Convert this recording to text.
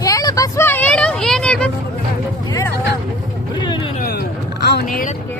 ಹೇಳು ಬಸವ, ಹೇಳು, ಏನ್ ಹೇಳ್ಬೇಕು? ಅವ್ನು ಹೇಳದ್.